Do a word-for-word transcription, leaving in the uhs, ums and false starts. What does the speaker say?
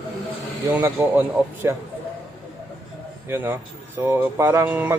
Yung nag-on off siya. Yun, oh. So parang mag